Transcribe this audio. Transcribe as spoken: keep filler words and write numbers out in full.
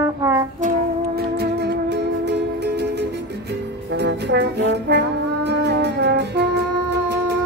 (no speech)